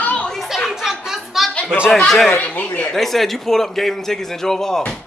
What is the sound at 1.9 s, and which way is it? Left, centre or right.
Speech, centre.